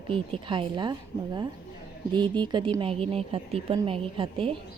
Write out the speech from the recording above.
इथे खायला. बघा, दीदी कधी मॅगी नाही खात, ती पण मॅगी खाते.